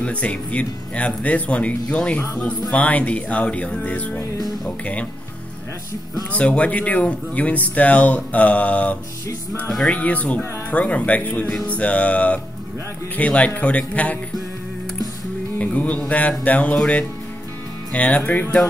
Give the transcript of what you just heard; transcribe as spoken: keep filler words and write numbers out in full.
Let's say if you have this one, you only will find the audio in this one, okay? So what you do, you install uh, a very useful program, actually, it's uh, K-Lite Codec Pack, and Google that, download it, and after you've downloaded